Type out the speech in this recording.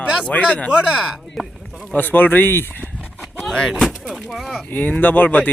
வைடுங்க. First ball ரீ. இந்த பால்.